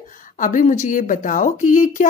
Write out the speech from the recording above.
अभी मुझे ये बताओ कि ये क्या।